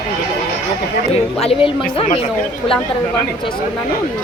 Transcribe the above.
అలివేలుమంగ నేను కులాంతర వివాహం చేసుకున్నాను.